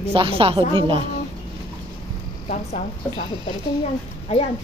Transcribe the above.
Sa sahod nila. Sahod pa ni Kung yan. Ayan.